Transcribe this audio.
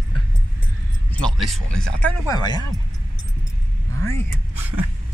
It's not this one, is it? I don't know where I am. Right.